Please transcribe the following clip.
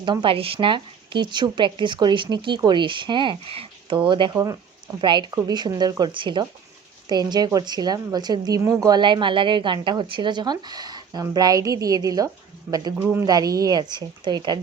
একদম পারিস না, কিচ্ছু প্র্যাকটিস করিসনি, কি করিস? হ্যাঁ, তো দেখো ব্রাইড খুবই সুন্দর করছিল, তো এনজয় করছিলাম। বলছে দিমু গলায় মালারের গানটা হচ্ছিল যখন, ব্রাইডই দিয়ে দিল, বাট গ্রুম দাঁড়িয়ে আছে। তো এটার।